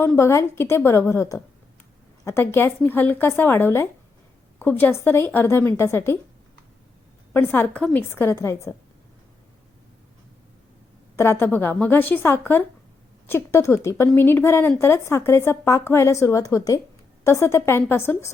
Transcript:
बघाल की ते बरोबर होतं. आता गॅस मी हलकासा वाढवला आहे, खूप जास्त नाही, अर्धा मिनटासाठी, पण सारखं मिक्स करत राहायचं. तर आता बघा, मगाशी साखर चिकटत होती, पण मिनिटभरानंतरच साखरेचा पाक व्हायला सुरुवात होते, तसं त्या पॅनपासून.